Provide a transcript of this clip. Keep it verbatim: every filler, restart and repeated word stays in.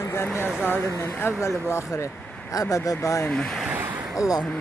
Cəmiyə zalimin əvvəli və axırı əbədə daimi. Allahümme.